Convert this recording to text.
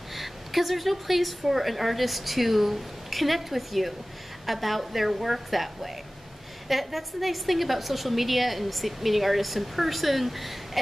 Because there's no place for an artist to connect with you about their work that way. That's the nice thing about social media and meeting artists in person.